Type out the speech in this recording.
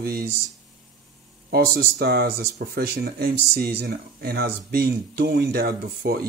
Also stars as professional MCs and has been doing that before.